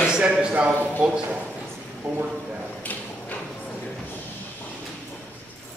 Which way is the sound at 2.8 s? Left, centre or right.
Left.